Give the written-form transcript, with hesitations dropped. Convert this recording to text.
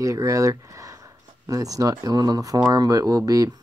Rather. It's not going on the farm, but it will be.